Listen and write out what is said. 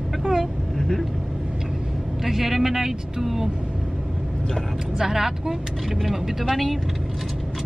Jako jo. Takže jdeme najít tu zahrádku, kde budeme ubytovaný.